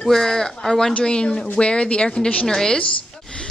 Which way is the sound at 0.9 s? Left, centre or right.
Left.